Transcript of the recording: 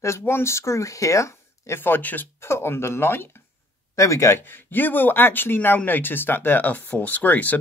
There's one screw here. If I just put on the light, there we go. You will actually now notice that there are four screws. So